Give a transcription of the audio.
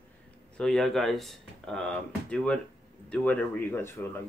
So yeah, guys, do whatever you guys feel like.